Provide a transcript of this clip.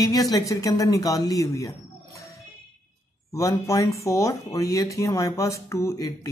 Previous lecture के अंदर निकाल ली हुई है 1.4 और ये थी हमारे पास 280।